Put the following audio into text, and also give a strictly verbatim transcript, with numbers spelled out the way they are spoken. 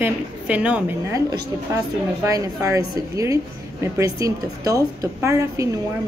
Fenomenal, është i pasur me vajin e farës së lirit, me presim të ftohtë, të parafinuar.